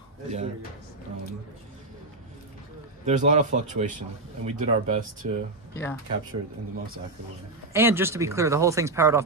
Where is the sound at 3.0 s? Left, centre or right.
Centre.